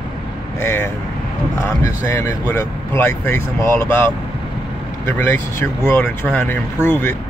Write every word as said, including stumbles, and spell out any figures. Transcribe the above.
And I'm just saying this with a polite face. I'm all about the relationship world and trying to improve it.